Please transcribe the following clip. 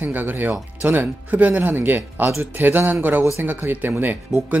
생각을 해요. 저는 흡연을 하는 게 아주 대단한 거라고 생각하기 때문에 못